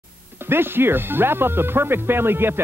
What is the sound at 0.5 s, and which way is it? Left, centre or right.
Speech, right.